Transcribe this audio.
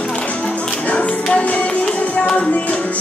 Настає різдвяний.